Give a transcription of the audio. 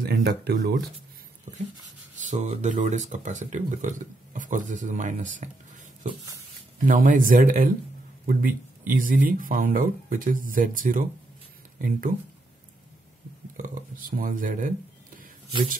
Inductive loads. Okay, so the load is capacitive because of course this is a minus sign. So now my ZL would be easily found out, which is Z0 into small zl, which